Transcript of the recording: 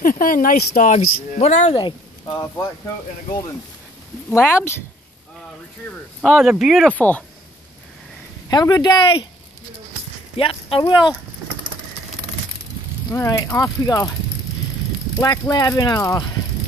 Nice dogs. Yeah. What are they? Black coat and a golden. Labs? Retrievers. Oh, they're beautiful. Have a good day. Yep, I will. All right, off we go. Black lab and a